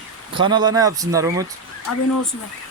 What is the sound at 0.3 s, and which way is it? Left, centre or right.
Speech, centre.